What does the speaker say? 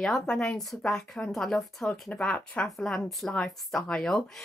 My name's Rebecca and I love talking about travel and lifestyle.